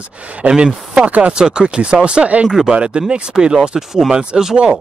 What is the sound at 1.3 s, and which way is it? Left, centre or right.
Speech, right.